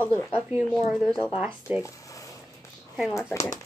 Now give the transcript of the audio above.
A few more of those elastic. Hang on a second.